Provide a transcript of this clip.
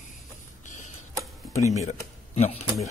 Primeira. Não, primeira.